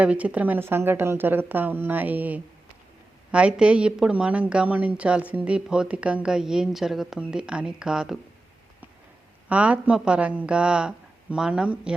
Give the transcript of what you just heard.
విచిత్రమైన సంఘటనలు జరుగుతూ ఉన్నాయి. అయితే ఇప్పుడు మనం గమనించాల్సింది భౌతికంగా ఏం జరుగుతుంది అని కాదు, ఆత్మపరంగా మనం.